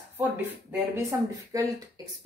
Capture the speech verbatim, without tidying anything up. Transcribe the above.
For there will be some difficult